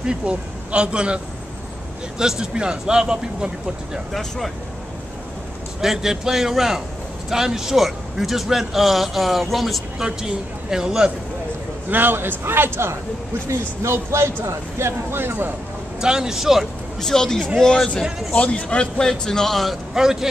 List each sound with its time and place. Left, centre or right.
0.0 s speech: right
4.1 s a man's voice: centre
5.8 s a man's voice: centre
10.0 s speech: centre
11.9 s a man's voice: right
13.5 s speech: right
16.0 s speech: centre
17.0 s speech: centre